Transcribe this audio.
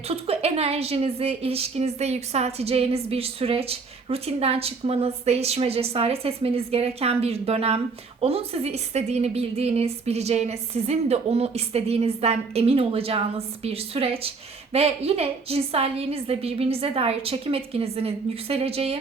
Tutku enerjinizi ilişkinizde yükselteceğiniz bir süreç, rutinden çıkmanız, değişime cesaret etmeniz gereken bir dönem, onun sizi istediğini bildiğiniz, bileceğiniz, sizin de onu istediğinizden emin olacağınız bir süreç ve yine cinselliğinizle birbirinize dair çekim etkinizin yükseleceği.